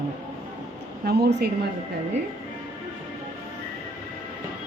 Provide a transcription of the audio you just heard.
நம்ம ஊர் சைடு மாதிரி இருக்காது.